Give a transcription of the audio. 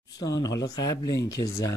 دوستان، حالا قبل اینکه.